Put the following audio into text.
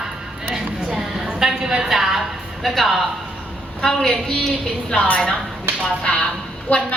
ตั้งชื่อว่าจ๊าบแล้วก็ เข้าเรียนที่ปรินซ์ลอยเนาะอยู่ป.3อ้วน